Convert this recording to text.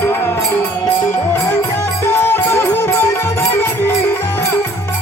बहुमान.